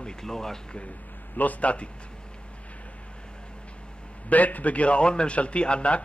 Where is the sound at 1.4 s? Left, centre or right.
Left.